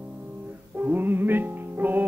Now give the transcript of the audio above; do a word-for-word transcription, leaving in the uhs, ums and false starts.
Kun midt på.